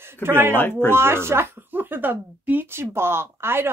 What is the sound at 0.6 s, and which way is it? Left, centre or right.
Speech, left.